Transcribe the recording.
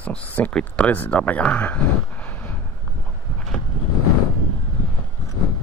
São 5:13 da manhã.